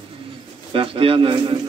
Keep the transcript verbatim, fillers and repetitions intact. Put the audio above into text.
Bəxtiyarla.